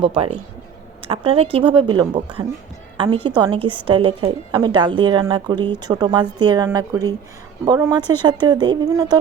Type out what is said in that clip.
পারি। আপনারা কিভাবে বিলম্ব খান? আমি কিন্তু অনেক স্টাইলে খাই। আমি ডাল দিয়ে রান্না করি, ছোট মাছ দিয়ে রান্না করি, বড় মাছের সাথেও দিই, বিভিন্ন।